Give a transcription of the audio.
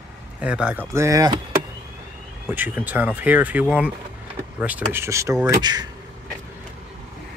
Airbag up there, which you can turn off here if you want. The rest of it's just storage.